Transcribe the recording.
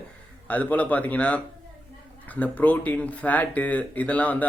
அது போல் பார்த்தீங்கன்னா இந்த புரோட்டீன், ஃபேட்டு இதெல்லாம் வந்து.